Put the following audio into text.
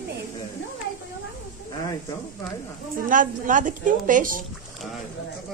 Não, lá, eu lá não. Ah, então vai lá. Nada, nada que tem um peixe. Ah, então tá.